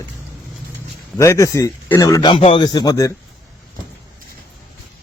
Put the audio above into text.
যাইতেছি, এনে বলে ডাম পাওয়া গেছে মদের।